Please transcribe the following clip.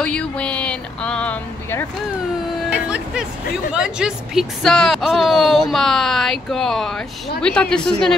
You when we got our food. Guys, look at this humongous pizza. Oh my gosh. We thought this was going to